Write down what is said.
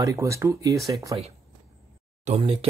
R equals to A sec phi. तो हमने क्या